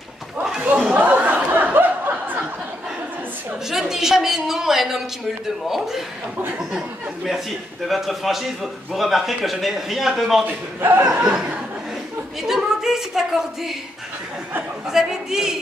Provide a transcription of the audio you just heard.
Je ne dis jamais non à un homme qui me le demande. Merci de votre franchise, vous remarquerez que je n'ai rien demandé. Mais demander, c'est accorder. Vous avez dit.